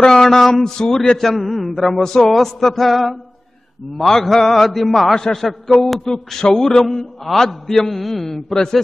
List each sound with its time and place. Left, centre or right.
0.0 s speech: centre
0.7 s mantra: centre
1.2 s a man's voice: centre
5.2 s mantra: centre